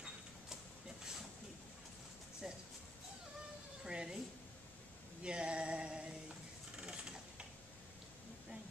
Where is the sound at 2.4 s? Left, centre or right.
Centre.